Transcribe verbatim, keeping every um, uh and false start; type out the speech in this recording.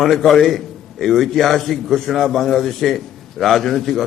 মনে করে এই ঐতিহাসিক ঘোষণা বাংলাদেশে রাজনৈতিক।